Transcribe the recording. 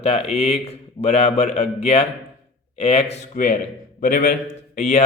1 બરાબર 11 x square, બરાબર. અહીંયા.